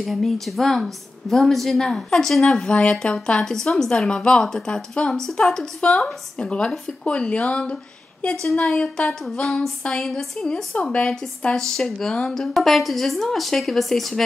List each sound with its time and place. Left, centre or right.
0.0 s a woman's voice: centre
9.2 s a woman's voice: centre